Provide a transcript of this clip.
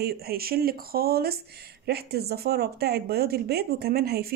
هيشلك خالص ريحه الزفاره بتاعه بياض البيض، وكمان هيفيد.